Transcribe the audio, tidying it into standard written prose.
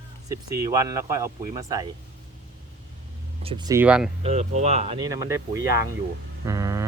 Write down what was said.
14 วันแล้วค่อยเอาปุ๋ยมาใส่ 14 วัน เออเพราะว่าอันนี้นะมันได้ปุ๋ยยางอยู่ อืม